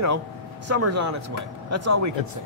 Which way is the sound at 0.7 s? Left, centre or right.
Right.